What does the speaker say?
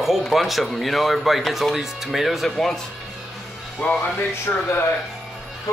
A whole bunch of them, you know, everybody gets all these tomatoes at once. Well, I make sure that I